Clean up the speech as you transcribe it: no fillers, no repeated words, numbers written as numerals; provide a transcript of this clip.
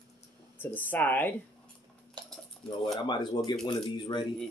To the side. You know what? I might as well get one of these ready.